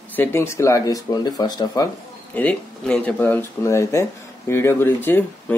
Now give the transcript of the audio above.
సెట్టింగ్స్కి లాగేసుకోండి first of all. ఇది నేను చెప్పదలుచుకున్నది అయితే వీడియో గురించి.